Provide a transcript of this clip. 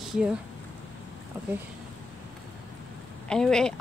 Here. Okay. Anyway,